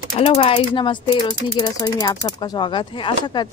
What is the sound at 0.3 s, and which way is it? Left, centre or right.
Speech, left.